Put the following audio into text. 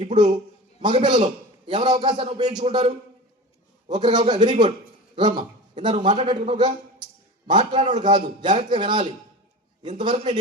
ఇప్పుడు మగపిల్లలు ఎవరు అవకాశాన్ని ఉపయోగించుకుంటారు? ఒకరికి అవకాశం. వెరీ గుడ్ రమ్మ. ఇందా నువ్వు మాట్లాడేట్టుకున్నావుగా, మాట్లాడేవాడు కాదు, జాగ్రత్తగా వినాలి. ఇంతవరకు నేను.